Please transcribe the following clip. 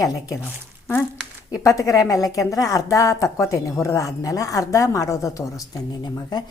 ಏಲಕ್ಕಿ ಅದಾವೆ. 20 ಗ್ರಾಮ್ ಏಲಕ್ಕಿ ಅಂದ್ರೆ ಅರ್ಧ ತಕ್ಕೋತೀನಿ, ಹುರಿದಾದ್ಮೇಲೆ ಅರ್ಧ ಮಾಡೋದು ತೋರಿಸ್ತೀನಿ ನಿಮಗೆ.